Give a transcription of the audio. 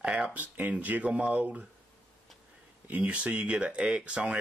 Apps in jiggle mode, and you see you get an X on